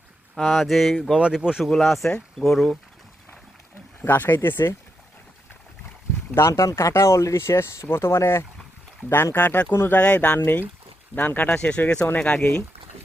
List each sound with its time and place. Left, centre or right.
0.3 s a sound: centre
1.1 s speech: centre
1.7 s a sound: centre
4.0 s speech: left
6.5 s speech: left
6.7 s speech: left
9.1 s speech: left
9.7 s speech: left
10.0 s speech: left
10.4 s speech: left
11.4 s speech: centre